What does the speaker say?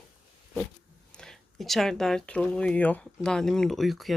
İçeride Ertuğrul uyuyor. Daha demin de uykuya